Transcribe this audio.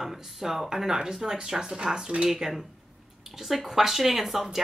So I don't know, I've just been like stressed the past week and just like questioning and self-doubt.